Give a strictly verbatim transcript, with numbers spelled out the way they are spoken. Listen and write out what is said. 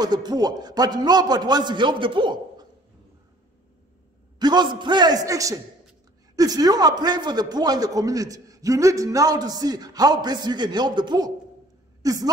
For the poor, but nobody wants to help the poor. Because prayer is action. If you are praying for the poor in the community, you need now to see how best you can help the poor. It's not.